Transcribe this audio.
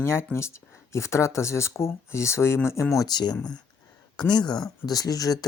Неприйнятність і втрата зв'язку зі своїми емоціями. Книга досліджує.